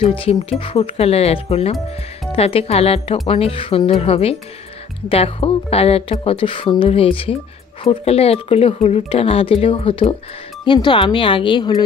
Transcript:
2 চিমটি food colour add করলাম, তাতে কালারটা অনেক সুন্দর হবে। দেখো কালারটা কত সুন্দর হয়েছে। Food colour add করলে হলুদটা না দিলেও হতো, কিন্তু আমি আগেই হলুদ।